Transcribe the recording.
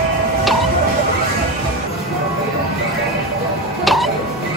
(no speech)